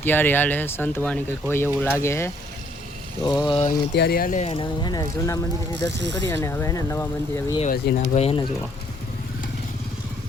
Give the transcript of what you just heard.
તૈયારી હાલે, સંતવાણી કંઈક હોય એવું લાગે છે. તો અહીંયા તૈયારી હાલે અને એને જૂના મંદિરેથી દર્શન કરી અને હવે એને નવા મંદિરે આવ્યા છીએ. ભાઈ એને જુઓ.